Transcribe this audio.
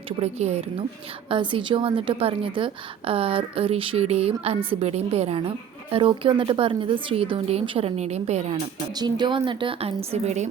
പിടിക്കുകയായിരുന്നു. സിജോ വന്നിട്ട് പറഞ്ഞത് ഋഷിയുടെയും അൻസിബയുടെയും പേരാണ്. റോക്കി വന്നിട്ട് പറഞ്ഞത് ശ്രീതുവിന്റെയും ശരണ്യയുടെയും പേരാണ്. ജിൻഡോ വന്നിട്ട് അൻസിബയുടെയും